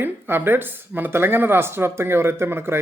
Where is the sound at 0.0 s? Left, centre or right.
Right.